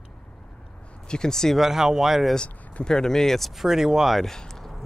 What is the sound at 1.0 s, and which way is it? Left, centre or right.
Speech, centre.